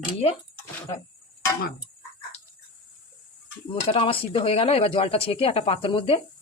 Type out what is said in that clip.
দিয়ে ওটা মাখবো। মোচাটা আমার সিদ্ধ হয়ে গেল। এবার জলটা ছেঁকে একটা পাত্রের মধ্যে।